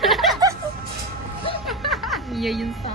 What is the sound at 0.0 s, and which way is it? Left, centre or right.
Music, centre.